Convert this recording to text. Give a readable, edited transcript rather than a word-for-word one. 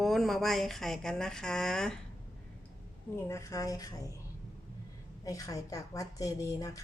นมาไหว้ไอ้ไข่กันนะคะ นี่นะคะไอ้ไข่ ไอ้ไข่จากวัดเจดีย์นะคะ